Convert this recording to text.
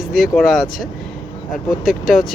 দিয়ে করা আছে। আর প্রত্যেকটা হচ্ছে।